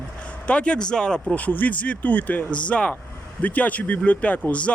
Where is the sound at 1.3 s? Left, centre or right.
Left.